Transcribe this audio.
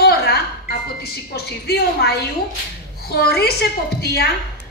Τώρα, από τις 22 Μαΐου, χωρίς εποπτεία.